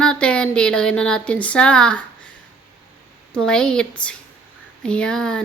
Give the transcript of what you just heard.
Natin, di ilagay na natin sa plate. Ayan.